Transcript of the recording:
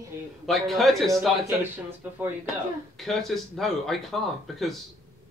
Like Curtis started notifications before you go. Curtis, no, I can't because.